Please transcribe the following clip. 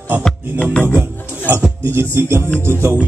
Ni namna gani? Ni jinsi gani.